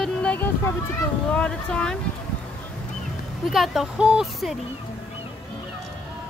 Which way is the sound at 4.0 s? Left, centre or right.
Centre.